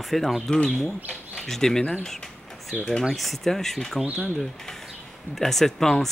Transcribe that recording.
En fait, dans 2 mois, je déménage. C'est vraiment excitant. Je suis content à cette pensée.